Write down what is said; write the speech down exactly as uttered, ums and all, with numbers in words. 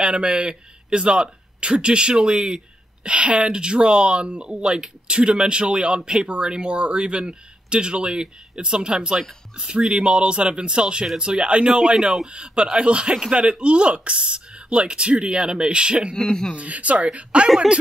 Anime is not traditionally hand-drawn, like, two-dimensionally on paper anymore, or even digitally. It's sometimes, like, three D models that have been cel-shaded. So yeah, I know, I know, but I like that it looks like two D animation. Mm-hmm. Sorry, I went to